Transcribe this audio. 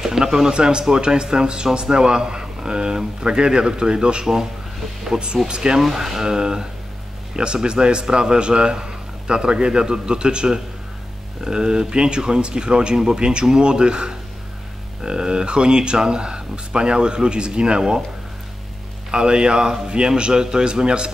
Na pewno całym społeczeństwem wstrząsnęła tragedia, do której doszło pod Słupskiem. Ja sobie zdaję sprawę, że ta tragedia dotyczy pięciu chojnickich rodzin, bo pięciu młodych chojniczan, wspaniałych ludzi zginęło. Ale ja wiem, że to jest wymiar